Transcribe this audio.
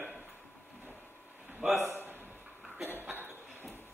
Бас.